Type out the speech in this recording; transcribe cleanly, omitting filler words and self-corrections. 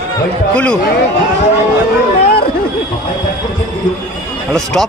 কুলু ভালো স্টপ।